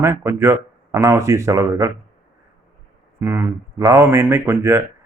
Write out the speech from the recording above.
கொஞ்சம் அனாவசிய செலவுகள். லாபமேன்மை கொஞ்சம்.